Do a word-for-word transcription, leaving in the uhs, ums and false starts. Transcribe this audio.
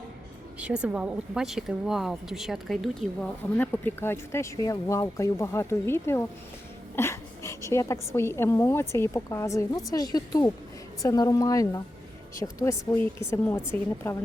Щось вау. От бачите, вау, дівчатка йдуть і вау. А мене попрікають в те, що я вавкаю багато відео, що я так свої емоції показую. Ну це ж Ютуб, це нормально, що хтось свої якісь емоції неправильно.